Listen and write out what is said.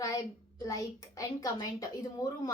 Like and comment, ಇದು ಮೂರು.